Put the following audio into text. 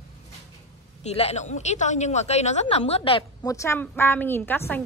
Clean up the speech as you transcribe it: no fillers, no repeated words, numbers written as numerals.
Tỷ lệ nó cũng ít thôi nhưng mà cây nó rất là mướt đẹp. 130.000 cát xanh.